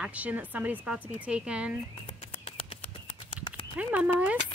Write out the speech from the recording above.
Action that somebody's about to be taken. Hi, mamas.